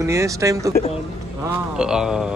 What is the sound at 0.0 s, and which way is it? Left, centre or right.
Speech, centre.